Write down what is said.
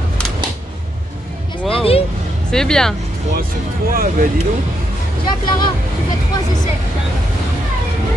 Wow. C'est bien. 3 sur 3, ben dis donc. Tiens Clara, tu fais 3 essais.